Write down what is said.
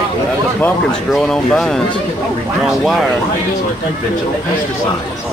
The pumpkins growing on vines, on wire. Conventional pesticides.